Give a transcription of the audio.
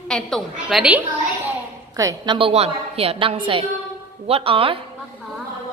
And Tùng, ready? Okay, number one. Here, Đăng say. What are?